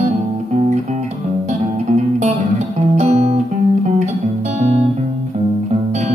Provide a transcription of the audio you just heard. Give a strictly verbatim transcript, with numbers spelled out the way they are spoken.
(no speech)